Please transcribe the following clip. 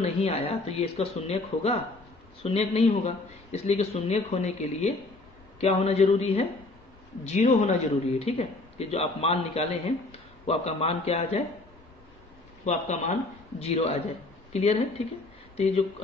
नहीं आया तो ये इसका शून्यक होगा? शून्यक नहीं होगा, इसलिए कि शून्यक होने के लिए क्या होना जरूरी है, जीरो होना जरूरी है। ठीक है, कि जो आप मान निकाले हैं वो आपका मान क्या आ जाए, वो आपका मान जीरो आ जाए। क्लियर है? ठीक है, तो ये जो